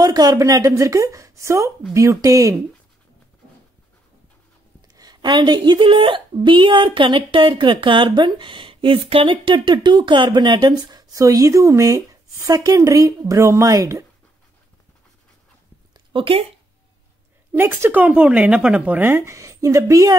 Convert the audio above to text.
4 carbon atoms இருக்கு. So butane. And இதுல Br connect ஆயிருக்கிற carbon is connected to 2 carbon atoms. So இதுவுமே secondary bromide. Okay, next காம்பவுண்ட்ல என்ன பண்ண போறேன், இந்த Br